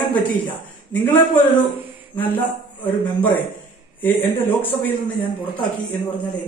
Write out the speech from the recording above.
പറ്റിയില്ല. നിങ്ങളെപ്പോലൊരു നല്ല ഒരു മെമ്പറെ എന്റെ ലോക്സഭയിൽ നിന്ന് ഞാൻ പുറത്താക്കി എന്ന് പറഞ്ഞാൽ.